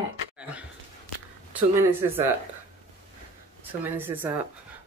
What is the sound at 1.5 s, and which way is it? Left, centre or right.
Speech, centre.